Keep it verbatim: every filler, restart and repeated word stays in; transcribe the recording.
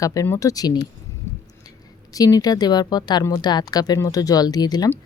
কাপের মতো চিনি। চিনিটা দেওয়ার পর তার মধ্যে আধ কাপের মতো জল দিয়ে দিলাম।